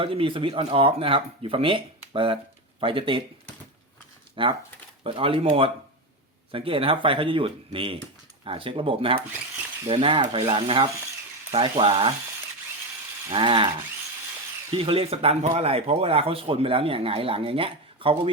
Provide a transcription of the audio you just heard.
เขาจะมีสวิตช์ on off นะครับ อยู่ฝั่งนี้ เปิดไฟจะติด นะครับ เปิด on รีโมท สังเกตนะครับ ไฟเขาจะหยุดนี่เช็คระบบนะครับ เดินหน้าถอยหลังนะครับ ซ้ายขวา ที่เขาเรียก stun เพราะอะไร เพราะเวลาเขาชนไปแล้วเนี่ยหงายหลังอย่างเงี้ยเขาก็